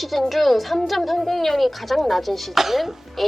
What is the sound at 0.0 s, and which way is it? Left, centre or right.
Speech, centre.